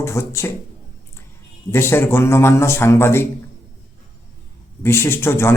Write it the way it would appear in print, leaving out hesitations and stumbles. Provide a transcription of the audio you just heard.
হচ্ছে। দেশের গণ্যমান্য সাংবাদিক, বিশিষ্ট জন।